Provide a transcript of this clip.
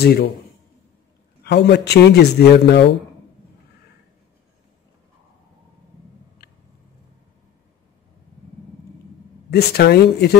0. How much change is there now? This time it